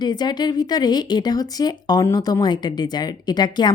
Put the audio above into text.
ডেজার্টের ভিতরে এটা হচ্ছে অন্যতম একটা ডেজার্ট। এটাকে।